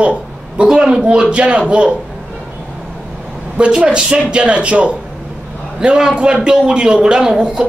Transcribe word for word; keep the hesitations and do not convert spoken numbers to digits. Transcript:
Bwe guba muguwa ojja nagwo, bwe kiba kisojja nakyo, newankubadde owulira obulamu.